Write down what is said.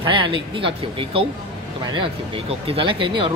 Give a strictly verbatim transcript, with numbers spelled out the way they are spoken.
睇下你呢個調幾高，同埋呢個調幾高。其實咧，佢呢個。